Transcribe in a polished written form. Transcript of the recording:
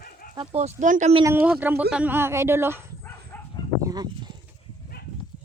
Tapos doon kami nanguhag rambutan, mga kaidol, oh. Yan.